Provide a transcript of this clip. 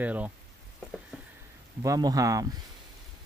Pero vamos a.